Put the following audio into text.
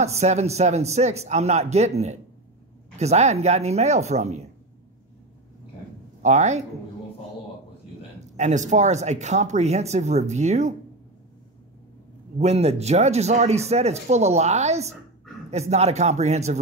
776, I'm not getting it because I hadn't got any mail from you. Okay. All right? We will follow up with you then. And as far as a comprehensive review, when the judge has already said it's full of lies, it's not a comprehensive